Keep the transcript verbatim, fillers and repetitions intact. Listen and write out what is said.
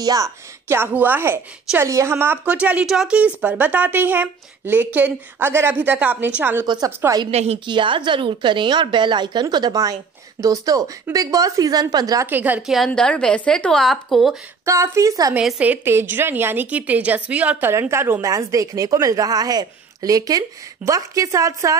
किया। क्या हुआ है, चलिए हम आपको टेली टॉकीज पर बताते हैं। लेकिन अगर अभी तक आपने चैनल को सब्सक्राइब नहीं किया, जरूर करें और बेल आइकन को दबाएं। दोस्तों, big boss season पंद्रह के घर के अंदर वैसे तो आपको काफी समय से तेजरन यानी कि तेजस्वी और करण का रोमांस देखने को मिल रहा है, लेकिन वक्त के साथ साथ।